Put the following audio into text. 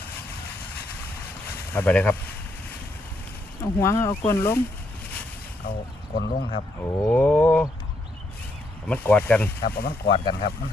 เอาไปเลยครับ เอาหัวเอาก้นลง เอาก้นลงครับ โอ้ มันกอดกัน ครับ เอามันกอดกันครับมัน